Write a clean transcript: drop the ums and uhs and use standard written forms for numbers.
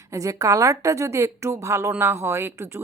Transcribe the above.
যে কালারটা যদি একটু ভালো না হয়, একটু।